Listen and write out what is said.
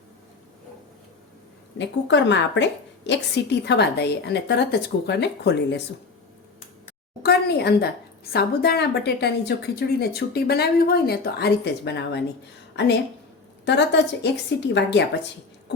ને કુકરમાં આપણે એક સીટી થવા દઈએ અને તરત જ કુકરને ખોલી લેશું. કુકરની અંદર સાબુદાણા બટેટાની જો ખીચડીને છૂટી બનાવવી હોય ને તો આ રીતે જ બનાવવાની અને તરત જ એક સીટી વાગ્યા પછી.